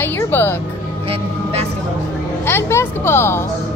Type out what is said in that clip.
Yearbook. And basketball. And basketball.